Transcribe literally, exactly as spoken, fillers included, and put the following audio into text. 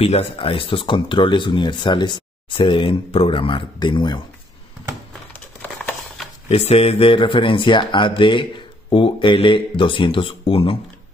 Pilas a estos controles universales se deben programar de nuevo. Este es de referencia A D U L doscientos uno.